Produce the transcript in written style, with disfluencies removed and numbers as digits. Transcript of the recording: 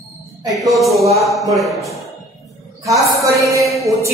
એટલો જોવા મળે છે. ખાસ કરીને ઊંચી.